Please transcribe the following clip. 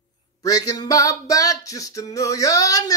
Breaking my back just to know your name.